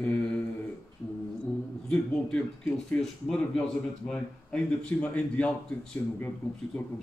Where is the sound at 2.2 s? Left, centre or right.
Centre.